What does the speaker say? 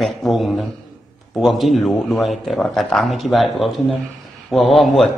8 วงนะ ปลูกออมสินลูกด้วย แต่ว่ากระตังไม่กี่บาทปลูกออมสินนะ หัวหอมหัว